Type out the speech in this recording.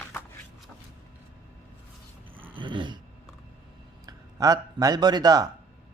앗, 말벌이다.